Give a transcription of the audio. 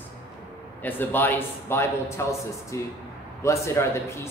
As the Bible tells us to, blessed are the